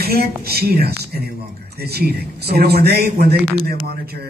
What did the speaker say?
Can't cheat us any longer. They're cheating. You know, when they do their monetary.